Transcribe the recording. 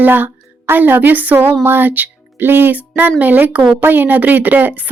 I love you so much. Please, ನನ್ನ ಮೇಲೆ ಕೋಪ ಏನಾದರೂ ಇದ್ರೆ.